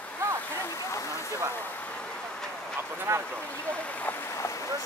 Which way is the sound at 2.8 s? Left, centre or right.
Right.